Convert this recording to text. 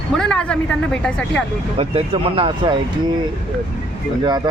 म्हणून आज आम्ही त्यांना भेटायसाठी आलो होतो. पण त्यांचं म्हणणं असं आहे की म्हणजे आता.